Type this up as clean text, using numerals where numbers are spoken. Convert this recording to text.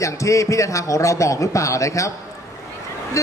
อย่างที่พี่ทาทาของเราบอกหรือเปล่านะครับ